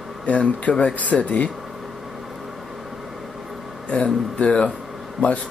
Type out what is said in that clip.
In Quebec City, and my